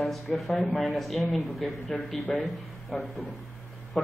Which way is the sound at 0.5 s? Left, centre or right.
Left.